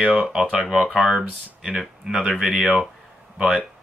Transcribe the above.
I'll talk about carbs in another video, but